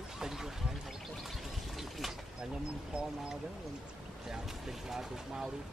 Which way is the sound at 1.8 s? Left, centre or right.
Centre.